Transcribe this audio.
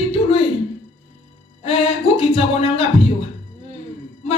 Etulweni kugidza kona ngaphiwa.